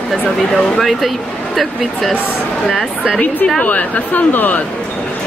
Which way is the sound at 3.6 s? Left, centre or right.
Left.